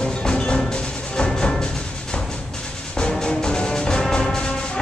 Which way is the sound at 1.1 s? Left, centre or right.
Left.